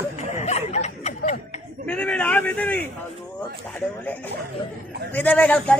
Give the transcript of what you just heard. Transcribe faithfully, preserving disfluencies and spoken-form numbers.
விதவிடா விதவி. ஐயோ கடவுளே, விதவைகள்.